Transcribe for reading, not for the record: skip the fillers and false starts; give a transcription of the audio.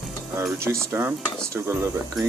Reduced down, still got a little bit green.